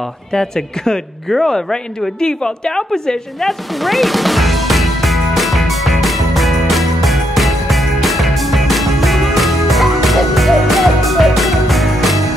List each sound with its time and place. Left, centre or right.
0.3 s a woman's voice: centre
3.3 s music: centre